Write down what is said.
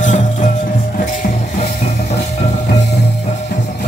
(no speech)